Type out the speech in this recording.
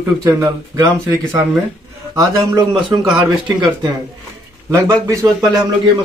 YouTube channel ग्राम श्री किसान में आज हम लोग मशरूम का हार्वेस्टिंग करते हैं। लगभग 20 रोज पहले हम लोग ये।